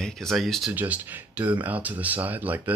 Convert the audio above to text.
Because I used to just do them out to the side like this.